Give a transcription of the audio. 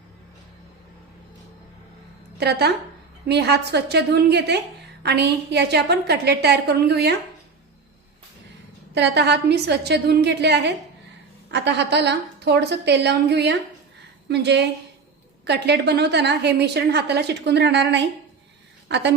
तर आता मी हात स्वच्छ धुवून घेते आणि याचे आपण कटलेट तयार करून घेऊया. तर आता हात मी स्वच्छ धुवून घेतले आहेत. आता हाताला थोडंसं तेल लावून घेऊया, म्हणजे कटलेट बनवताना हे मिश्रण हाताला चिटकून राहणार नाही. आता.